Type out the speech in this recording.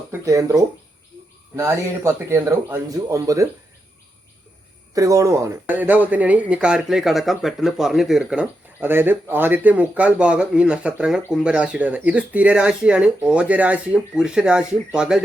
10 കേന്ദ്രവും 4, 7, 10 കേന്ദ്രവും 5, 9 ത്രികോണവുമാണ്. ഇതേപോലെ തന്നെയാണ് ഇനി കാര്യത്തിലേക്ക് അടക്കം പെട്ടെന്ന് പറഞ്ഞു തീർക്കണം. അതായത് ആദ്യത്തെ മുക്കാൽ ഭാഗം ഈ നക്ഷത്രങ്ങൾ കുംഭരാശിയുടേതാണ്. ഇത് സ്ഥിരരാശിയാണ്. ഓജരാശിയും പുരുഷരാശിയും പകൽ.